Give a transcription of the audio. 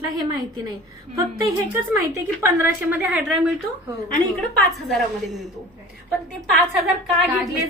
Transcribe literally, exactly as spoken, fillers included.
हे माहिती नाही. फक्त एकच माहिती आहे की पंधराशे मध्ये हायड्रा मिळतो आणि हो, हो. इकडे पाच हजारामध्ये मिळतो. पण ते पाच हजार का घेतले?